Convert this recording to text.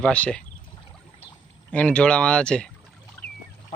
পাশে এখানে জোড়া মাছ আছে।